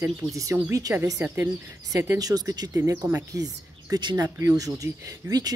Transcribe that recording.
Positions. Oui, tu avais certaines choses que tu tenais comme acquises, que tu n'as plus aujourd'hui. Oui, tu